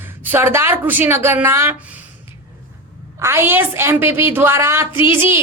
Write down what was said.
સરદાર કૃષિનગરના આઈએસએમપીપી દ્વારા ત્રીજી.